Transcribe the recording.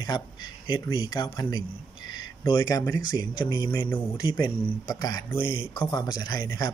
นะครับ SV 9001 โดยการบันทึกเสียงจะมีเมนูที่เป็นประกาศด้วยข้อความภาษาไทยนะครับ